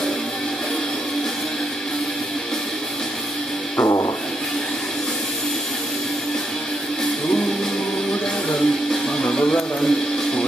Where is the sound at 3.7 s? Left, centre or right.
Left.